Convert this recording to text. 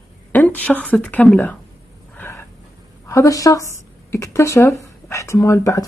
أنت شخص تكمله. هذا الشخص اكتشف احتمال بعد.